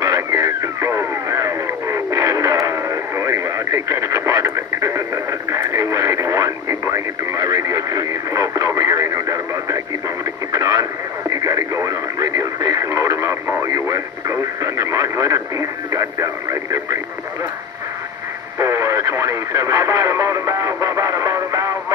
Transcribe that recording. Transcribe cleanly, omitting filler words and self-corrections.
But I can't control the sound. And so anyway, I'll take credit for part of it. A181, you blanket to my radio too. You smoking over here, ain't no doubt about that. Keep on to keep it on. You got it going on. Radio station, Motormouth Mall, your West Coast Thunder Modulator Beast got down right there, break. 427. About a motor mouth, about a motor mouth.